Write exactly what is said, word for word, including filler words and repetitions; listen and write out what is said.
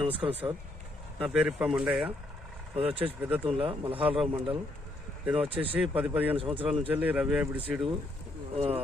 నమస్కారం సార్, నా పేరు ఇప్ప మండయ్య. అది వచ్చేసి పెద్దతుండ్ల, మల్హార్రావు మండల్. నేను వచ్చేసి పది పదిహేను సంవత్సరాల నుంచి వెళ్ళి రవి హైబ్రిడ్ సీడు. ఆ,